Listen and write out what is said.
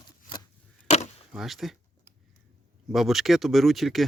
Бачите? Бабочки то беруть тільки.